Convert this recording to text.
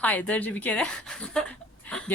Hayır, Darıcı bir kere.